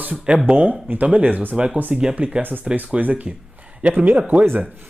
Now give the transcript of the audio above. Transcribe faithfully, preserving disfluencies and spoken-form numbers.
É bom, então beleza, você vai conseguir aplicar essas três coisas aqui. E a primeira coisa